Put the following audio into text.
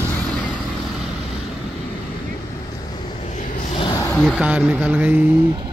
ये कार निकल गई।